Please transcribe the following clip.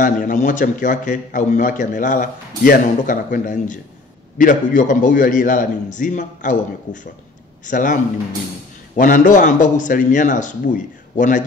Anamwacha mke wake au mume wake amelala, yeye anaondoka na kwenda nje bila kujua kwamba huyu aliyelala ni mzima au amekufa. Salamu ni muhimu. Wanandoa ambao husalimiana asubuhi.